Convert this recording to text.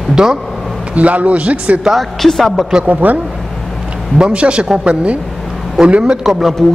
Donk, la lojik se ta, kisa bank lan konprann? Ban m chèche konprann li, olye m met kòb lan pou.